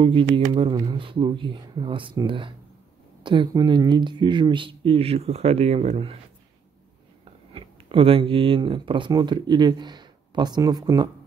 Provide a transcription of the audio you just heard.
Услуги деген бар, міне, услуги астында. Так, міне, недвижимость и ЖКХ деген бар, міне. Одан кейін просмотр или постановка на.